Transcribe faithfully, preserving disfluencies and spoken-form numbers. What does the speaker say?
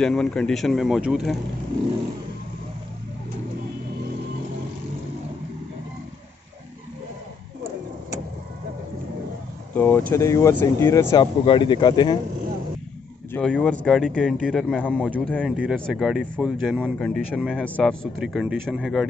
Genuine condition में मौजूद है। तो चलिए व्यूअर्स, इंटीरियर से आपको गाड़ी दिखाते हैं। तो व्यूअर्स, गाड़ी के इंटीरियर में हम मौजूद हैं। इंटीरियर से गाड़ी full genuine condition में है, साफ़ सुथरी कंडीशन है गाड़ी।